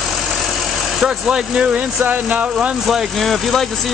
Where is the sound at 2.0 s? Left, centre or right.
Right.